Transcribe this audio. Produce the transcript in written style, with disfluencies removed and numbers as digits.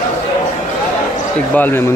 Iqbal Memon.